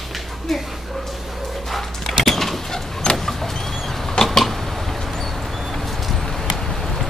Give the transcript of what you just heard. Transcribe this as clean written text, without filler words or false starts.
Come here.